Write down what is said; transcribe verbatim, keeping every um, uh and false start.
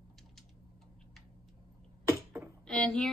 And here.